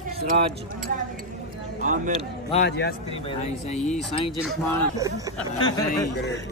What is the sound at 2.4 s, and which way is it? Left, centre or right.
Speech, left.